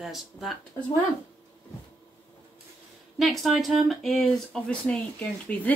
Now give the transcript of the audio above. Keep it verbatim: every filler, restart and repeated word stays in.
There's that as well. Next item is obviously going to be this.